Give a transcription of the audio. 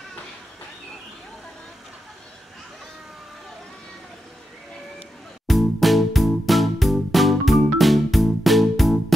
(no speech)